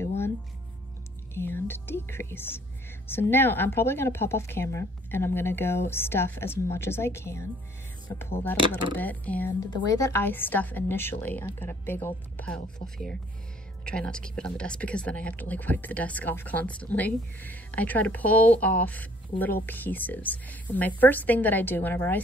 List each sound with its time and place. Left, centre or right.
1.3 s speech: centre
8.5 s speech: centre
8.9 s speech: centre